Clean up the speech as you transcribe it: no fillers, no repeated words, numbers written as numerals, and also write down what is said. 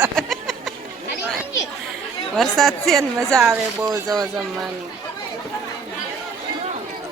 વરસાદ છે ને મજા આવે બહુ જો જમવાની.